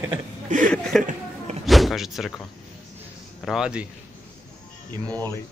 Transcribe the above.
Šta kaže crkva? Radi i moli.